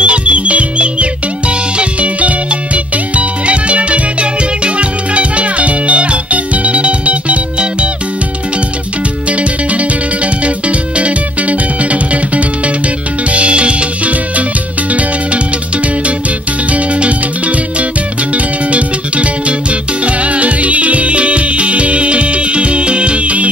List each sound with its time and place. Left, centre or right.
0.0 s music: right
9.3 s music: right
16.7 s music: right